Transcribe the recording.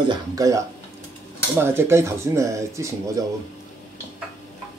隻鹹雞啦。咁啊，隻雞頭先之前我就。